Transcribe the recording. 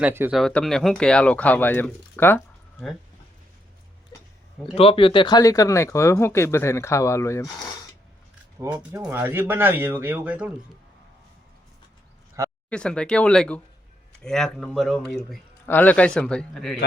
નાખ્યું છે. હવે તમને શું કે આલો ખાવા એમ કા? હે? ટોપિયો તે ખાલી કરી નાખ્યો, હવે શું કે બધાને ખાવા આલો એમ? તો શું હજી બનાવી એવું કઈ થોડું છે. કિશનભાઈ, કેવું લાગ્યું? એક નંબર હો મયુરભાઈ. હાલે કાયસમભાઈ.